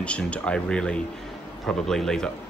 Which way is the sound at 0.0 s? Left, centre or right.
Centre.